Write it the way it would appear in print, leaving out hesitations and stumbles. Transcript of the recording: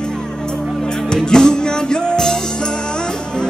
And you got your side.